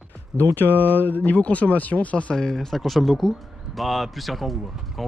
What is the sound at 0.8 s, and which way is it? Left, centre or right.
Speech, left.